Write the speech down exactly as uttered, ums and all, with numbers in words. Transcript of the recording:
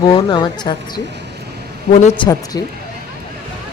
বোন আমার ছাত্রী, বোনের ছাত্রী।